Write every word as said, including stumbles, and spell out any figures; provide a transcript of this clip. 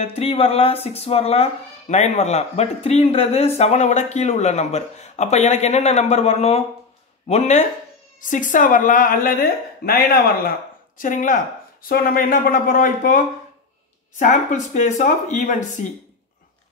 Three வரலாம், six வரலாம், nine வரலாம். பட் த்ரீன்றது செவனை விட கீழே உள்ள நம்பர். அப்போ எனக்கு என்னென்ன நம்பர் வரணும்? ஒன்று சிக்ஸாக வரலாம் அல்லது நைனாக வரலாம். சரிங்களா? ஸோ நம்ம என்ன பண்ண போகிறோம் இப்போ? Sample space of event C.